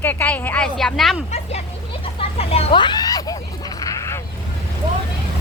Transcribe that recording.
ใกล้ๆให้อ้ายเสียบน้ำ มาเสียบนี่ที่กระซัดกันแล้ว ว้าย